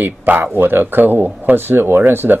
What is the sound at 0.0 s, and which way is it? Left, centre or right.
Speech, right.